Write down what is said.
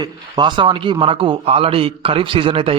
వాస్తవానికి మనకు already kharif season అయితే.